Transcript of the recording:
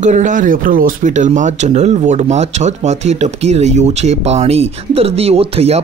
Gadhada referral હોસ્પિટલમાં general વોર્ડમાં છતમાંથી ટપકી રહ્યું છે પાણી, દર્દીઓ થયા.